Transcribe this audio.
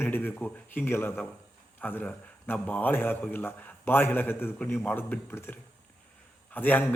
ಹಿಡಿಬೇಕು, ಹೀಗೆಲ್ಲ ಅದಾವ. ಆದ್ರೆ ನಾ ಭಾಳ ಹೇಳಕ್ಕೆ ಹೋಗಿಲ್ಲ. ಭಾಳ ಹೇಳಕ್ಕೆ ಹತ್ತಿದ್ಕೊಂಡು ನೀವು ಮಾಡೋದು ಬಿಟ್ಬಿಡ್ತೀರಿ. ಅದು ಹೆಂಗೆ.